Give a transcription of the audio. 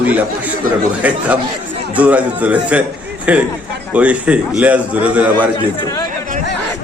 ফাঁস করে ঢোকাইতাম, দৌড়া দিত, ওই লেজ ধরে ধরে বাড়ি যেত।